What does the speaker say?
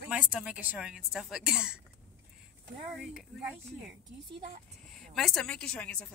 My stomach is showing and stuff like that. Where are you? Right here. Do you see that? My stomach is showing and stuff.